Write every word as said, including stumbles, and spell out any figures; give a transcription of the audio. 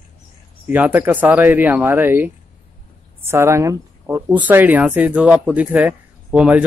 यहाँ तक का सारा एरिया हमारा है, सारा आंगन। और उस साइड यहाँ से जो आपको दिख रहा है वो हमारी जो।